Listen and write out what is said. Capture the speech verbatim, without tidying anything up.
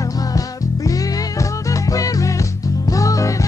I feel the spirit moving.